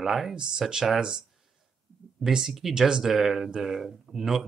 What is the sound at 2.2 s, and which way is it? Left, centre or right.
Speech, centre.